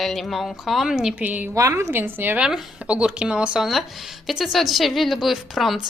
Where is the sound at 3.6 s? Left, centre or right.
Centre.